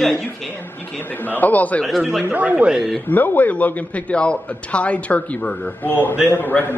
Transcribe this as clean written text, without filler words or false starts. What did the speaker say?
Yeah, you can. You can pick them out. I was about to say, there's no way Logan picked out a Thai turkey burger. Well, they have a